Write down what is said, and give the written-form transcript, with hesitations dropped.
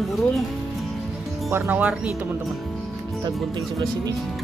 Burung warna-warni teman-teman. Kita gunting sebelah sini.